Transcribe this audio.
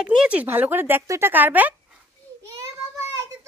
নিয়েছিস? ভালো করে দেখ তো এটা কার ব্যাগ। এ বাবা, এটা।